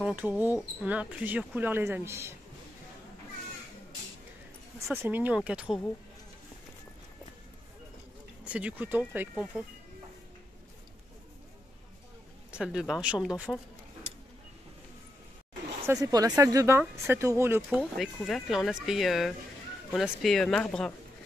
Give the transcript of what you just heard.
40 euros, on a plusieurs couleurs les amis. Ça c'est mignon en 4 euros. C'est du coton avec pompon. Salle de bain, chambre d'enfant. Ça c'est pour la salle de bain, 7 euros le pot avec couvercle en aspect marbre.